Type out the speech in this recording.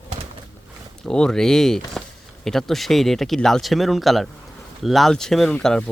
ও রে, এটা তো সেই রে, এটা কি লালচে মেরুন কালার? লালচে মেরুন কালার।